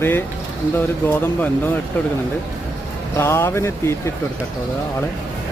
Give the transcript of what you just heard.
എന്തോ ഒരു ഗോതമ്പോ എന്തോ ഇട്ട് കൊടുക്കുന്നുണ്ട്. പ്രാവിന് തീറ്റിട്ട് കൊടുക്കട്ടോ അത് ആള്.